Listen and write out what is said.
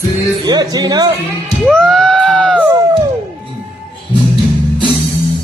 Yeah, Tina. Woo!